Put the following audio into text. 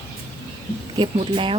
เก็บหมดแล้ว